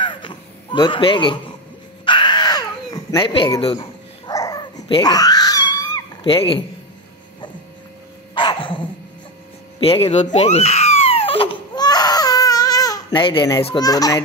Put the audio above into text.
दूध पिएगी? नहीं पिएगी दूध? पिएगी? पिएगी? पिएगी दूध पिएगी? नहीं देना इसको दूध, नहीं।